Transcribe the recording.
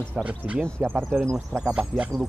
Nuestra resiliencia, parte de nuestra capacidad productiva.